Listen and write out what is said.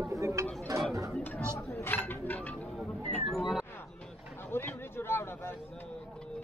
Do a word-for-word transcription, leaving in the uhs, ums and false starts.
غوري وريجو راوړه بس.